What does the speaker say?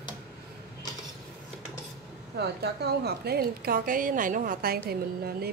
Rồi cho cái hỗn hợp này, cho cái này nó hòa tan thì mình nêm.